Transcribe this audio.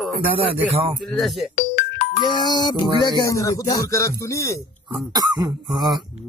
दादा, दिखाओ. ये बुगड्या काय? दूर करा तुम्ही. हाँ.